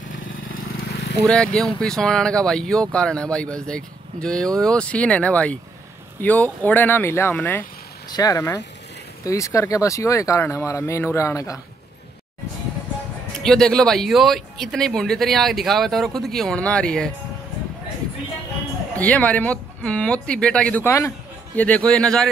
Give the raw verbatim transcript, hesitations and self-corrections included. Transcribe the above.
पूरे गेहूं पिसवाने का भाई यो कारण है भाई। बस देख जो यो, यो सीन है ना भाई, यो ओड़े ना मिला हमने शहर में, तो इस करके बस यो ही कारण है हमारा मेन उरे आने का। यो देख लो भाई, यो इतनी भूंडी तरह आग दिखावे तो और खुद की होना आ रही है। ये हमारे मो, मोती बेटा की दुकान, ये देखो ये नज़ारे।